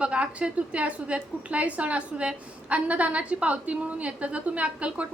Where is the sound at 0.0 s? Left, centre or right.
Centre.